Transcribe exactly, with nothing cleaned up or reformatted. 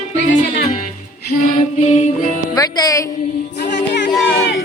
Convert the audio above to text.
Happy Birthday!